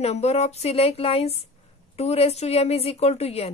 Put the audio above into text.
Number of select lines 2 raised to m is equal to n.